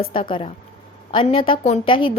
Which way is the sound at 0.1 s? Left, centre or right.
Left.